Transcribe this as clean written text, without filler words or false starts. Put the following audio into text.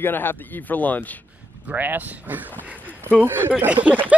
You're going to have to eat for lunch. Grass. Who?